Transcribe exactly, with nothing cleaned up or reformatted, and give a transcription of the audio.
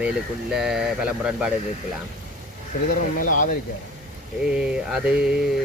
வேலுக்குள்ள பல முரண்பாடு இருக்கலாம். ஸ்ரீதரன் மேலே ஆதரிச்சார். ஏ, அது.